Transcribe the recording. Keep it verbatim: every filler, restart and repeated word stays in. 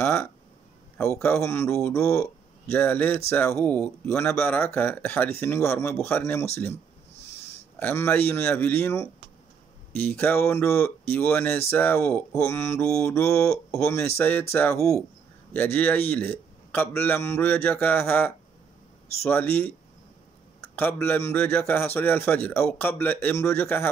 Haukaho mrudo jayaletsa hu yona baraka hadithi ningo harumwe Bukhari ne Muslim. Amma yinu ya vilinu ikawondo iwonesawo homrudo homesayetsahu yaje ile kabla mru yajakaha swali, kabla mru yajakaha swali alfajr au kabla mru yajakaha.